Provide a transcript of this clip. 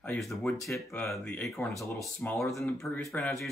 I use the wood tip. The acorn is a little smaller than the previous brand I was using.